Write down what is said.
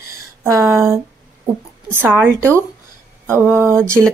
Salt, జీలకర్ర.